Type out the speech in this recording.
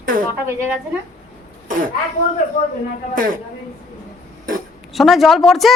9টা বেজে গেছে না? সোনা জল পড়ছে?